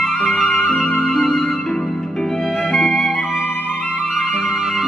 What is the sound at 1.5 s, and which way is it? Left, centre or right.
Music, left.